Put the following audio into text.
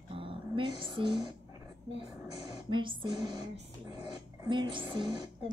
Merci. Merci. Merci. Merci.